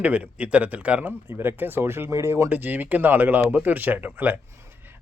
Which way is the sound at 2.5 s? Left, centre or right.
Right.